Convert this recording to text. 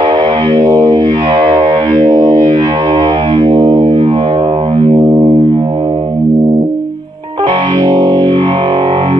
(no speech)